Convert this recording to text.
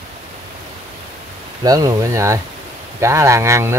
Lớn luôn cả nhà ơi. Cá đang ăn nữa.